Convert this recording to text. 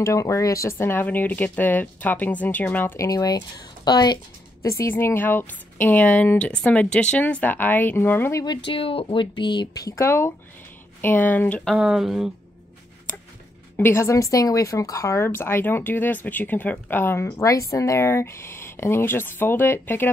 Don't worry, it's just an avenue to get the toppings into your mouth anyway. But the seasoning helps. And some additions that I normally would do would be pico. And because I'm staying away from carbs, I don't do this, but you can put rice in there. And then you just fold it, pick it up.